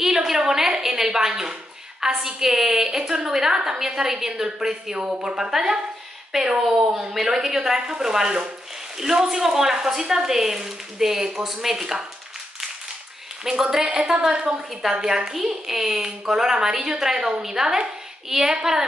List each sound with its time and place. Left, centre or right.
0.0 s a sound: centre
2.0 s speech: centre
13.4 s speech: centre
14.3 s a woman's voice: right